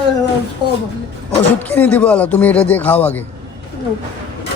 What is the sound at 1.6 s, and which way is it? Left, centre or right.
Speech, centre.